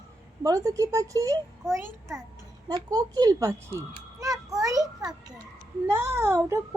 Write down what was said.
বলো তো কি পাখি? কোয়েল পাখি। না, কোকিল পাখি। না, কোয়েল পাখি। না, ওটা।